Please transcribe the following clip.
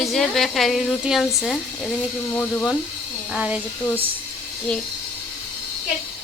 এই যে বেকারি রুটি আনছে, এদিকে কি মধুবন, আর এই যে টোস্ট কেক।